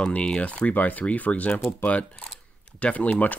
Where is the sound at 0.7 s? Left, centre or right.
Left.